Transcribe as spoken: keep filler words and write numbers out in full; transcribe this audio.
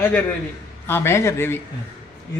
Major Ravi. ആ, major Ravi.